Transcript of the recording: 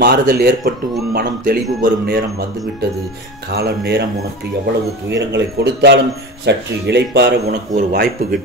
மாறுதல் ஏற்பட்டு உன் மனம் தெளிவு வரும் நேரம் வந்துவிட்டது. காலம் நேரம் உனக்கு எவ்வளவு துயரங்களை கொடுத்தாலும் சற்று இளைப்பாற உனக்கு ஒரு வாய்ப்பு.